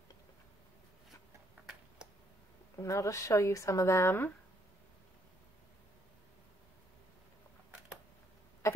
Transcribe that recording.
And I'll just show you some of them. I